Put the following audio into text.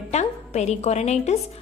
Tongue, pericoronitis.